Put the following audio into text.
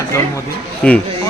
জন্মদিন।